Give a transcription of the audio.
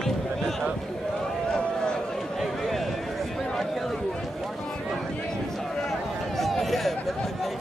Yeah.